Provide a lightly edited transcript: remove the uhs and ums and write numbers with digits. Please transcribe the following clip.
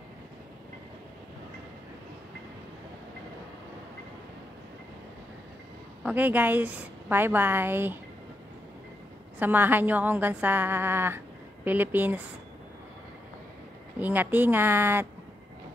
Okay guys, bye-bye. Samahan nyo ako hanggang sa Philippines. Ingat-ingat.